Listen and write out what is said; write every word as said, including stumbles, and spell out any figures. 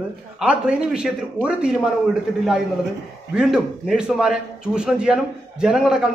ആ ട്രെയിനിങ് വിഷയത്തിൽ ഒരു തീരുമാനവും എടുത്തിട്ടില്ല എന്നുള്ളത് വീണ്ടും നേഴ്സുമാരെ ചൂഷണം ചെയ്യാനും ജനങ്ങളുടെ കണ്ണിൽ.